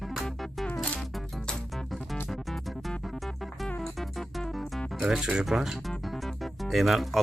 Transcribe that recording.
Evet çocuklar. Eymen.